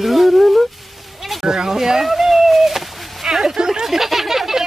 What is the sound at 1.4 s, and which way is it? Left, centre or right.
Speech, right.